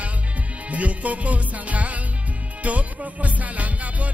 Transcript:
Yokokosanga tokokosalanga.